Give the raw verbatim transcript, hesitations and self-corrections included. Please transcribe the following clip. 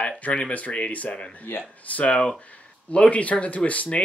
Journey to Mystery eighty-seven. Yeah. So Loki turns into a snake.